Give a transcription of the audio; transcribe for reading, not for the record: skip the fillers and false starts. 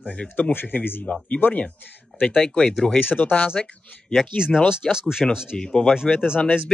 Takže k tomu všechny vyzývá. Výborně. A teď tady takový druhý set otázek. Jaký znalosti a zkušenosti považujete za nezbytné?